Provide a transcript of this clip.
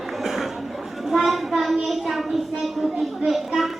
Gazdo, nie chciałbyś se kupić byka?